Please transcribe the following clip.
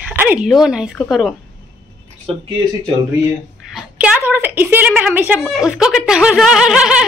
अरे लो ना, इसको करो. सबकी ऐसी चल रही है. क्या थोड़ा सा, इसीलिए मैं हमेशा उसको कितना मजा आ रहा है.